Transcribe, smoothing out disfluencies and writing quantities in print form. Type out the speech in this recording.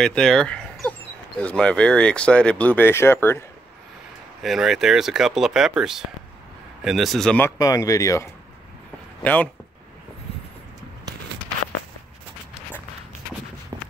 Right there is my very excited Blue Bay Shepherd. And right there is a couple of peppers. And this is a mukbang video. Down.